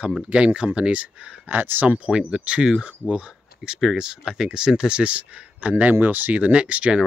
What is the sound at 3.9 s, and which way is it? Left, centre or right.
Speech, centre.